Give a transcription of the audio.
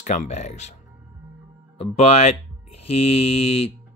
Scumbags. But he